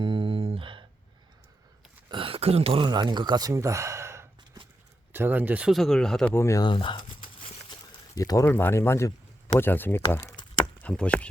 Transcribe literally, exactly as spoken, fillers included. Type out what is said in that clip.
음, 그런 돌은 아닌 것 같습니다. 제가 이제 수색을 하다 보면 이 돌을 많이 만져 보지 않습니까? 한번 보십시오.